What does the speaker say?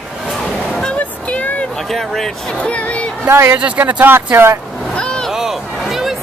I was scared. I can't reach. I can't reach. No, you're just going to talk to it. Oh. It was